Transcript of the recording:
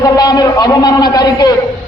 সাল্লামের অবমাননাকারীকে।